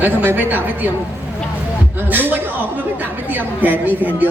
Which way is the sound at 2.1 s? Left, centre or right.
Right.